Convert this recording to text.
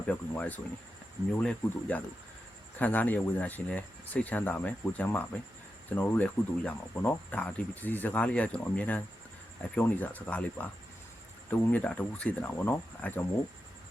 ပျောက်ကင်းသွားရဆိုရင်မျိုးလဲကုသိုလ်ရသူခံစားနေတဲ့ဝေဒနာရှင်လဲစိတ်ချမ်းသာမယ်ကိုကျန်းမာမယ်ကျွန်တော်တို့လည်းကုသိုလ်ရမှာပေါ့နော်ဒါဒီစကားလေးကကျွန်တော်အမြဲတမ်းပြောနေကြစကားလေးပါ။တဝမေတ္တာတဝစေတနာပေါ့နော်အဲကြောင့်မို့။